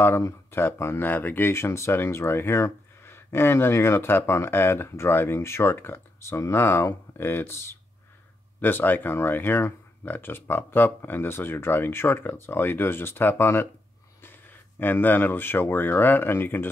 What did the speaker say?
Bottom, tap on navigation settings right here, and then you're going to tap on add driving shortcut. So now it's this icon right here that just popped up, and this is your driving shortcut. So all you do is just tap on it, and then it'll show where you're at, and you can just